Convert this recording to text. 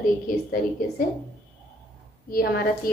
देखिए इस तरीके से ये हमारा।